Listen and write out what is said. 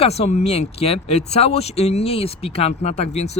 Są miękkie, całość nie jest pikantna, tak więc